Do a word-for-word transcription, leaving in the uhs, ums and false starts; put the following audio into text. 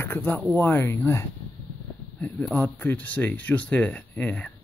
Look at that wiring there. It's a bit hard for you to see. It's just here, here.